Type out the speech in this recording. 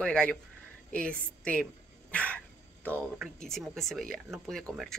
De gallo. Todo riquísimo que se veía. No pude comer, chicas.